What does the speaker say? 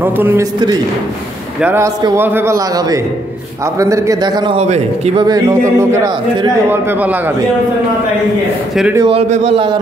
নতুন মিস্ত্রি যারা আজকে ওয়ালপেপার লাগাবে, আপনাদেরকে দেখানো হবে কিভাবে নতুন লোকেরা 3D wallpaper লাগাবে। 3D wallpaper লাগানো।